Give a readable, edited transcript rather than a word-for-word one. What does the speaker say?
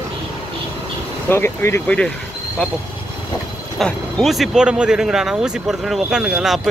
Okay, வீட்டுக்கு போயிட்டு பார்ப்போம். ஊசி போடும் போது எடுங்கடா, நான் ஊசி போடுறதுக்கு முன்னாடி உட்காந்துக்கிறேன்ல, அப்போ.